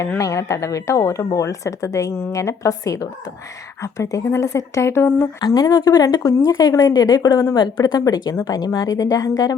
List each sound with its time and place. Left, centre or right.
0.2 s speech: left
5.5 s a woman's voice: left
7.5 s a woman's voice: left